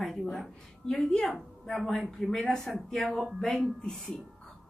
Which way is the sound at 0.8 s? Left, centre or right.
Centre.